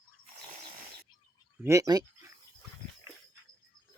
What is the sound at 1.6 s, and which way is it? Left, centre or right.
Speech, centre.